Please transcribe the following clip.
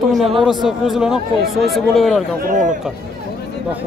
Million orasida qo'zilarni so'ysa bo'laverar ekan qurbonliqqa.